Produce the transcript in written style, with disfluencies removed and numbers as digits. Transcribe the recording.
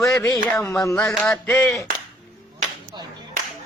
എറിയാൻ വന്ന കാറ്റേ.